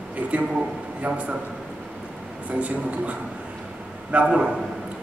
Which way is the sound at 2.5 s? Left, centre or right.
Right.